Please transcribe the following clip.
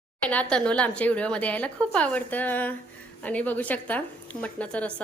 ना तनूला आमच्या व्हिडिओमध्ये यायला खूप आवडतं. आणि बघू शकता मटणाचा रस्सा.